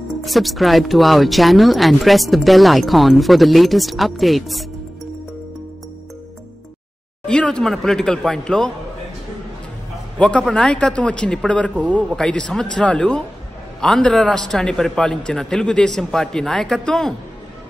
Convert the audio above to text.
Subscribe to our channel and press the bell icon for the latest updates. ఈరోజు మన political పాయింట్లో ఒక నాయకత్వం వచ్చింది. ఇప్పటి వరకు ఒక 5 సంవత్సరాలు ఆంధ్ర రాష్ట్రాన్ని పరిపాలించిన తెలుగుదేశం పార్టీ నాయకత్వం.